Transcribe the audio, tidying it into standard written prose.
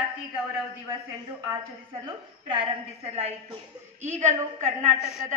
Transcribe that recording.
ಜಾತಿ ಗೌರವ ದಿವಸ ಎಂದು ಆಚರಿಸಲು ಪ್ರಾರಂಭಿಸಲಾಯಿತು. ಈಗಲೂ ಕರ್ನಾಟಕದ.